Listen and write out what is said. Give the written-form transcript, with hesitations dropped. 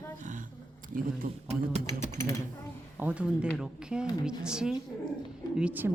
아, 이것도 그렇군요. 네. 어두운데 이렇게 위치.